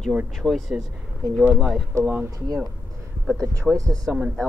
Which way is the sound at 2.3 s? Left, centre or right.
Right.